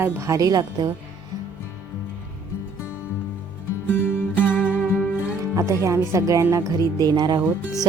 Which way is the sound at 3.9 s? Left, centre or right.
Left.